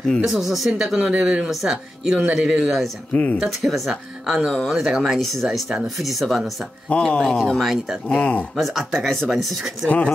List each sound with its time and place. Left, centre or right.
0.2 s speech: centre
3.1 s speech: left
3.4 s speech: centre
6.9 s speech: centre
7.5 s speech: centre
8.1 s speech: left
8.5 s speech: centre
9.8 s speech: left